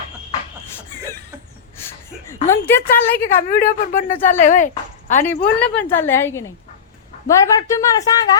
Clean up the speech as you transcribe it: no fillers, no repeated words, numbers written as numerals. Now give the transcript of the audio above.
मग तेच चाललंय की का, व्हिडिओ पण बनणं चाललंय होय आणि बोलणं पण चाललंय, आहे की नाही? बरोबर, तुम्ही मला सांगा.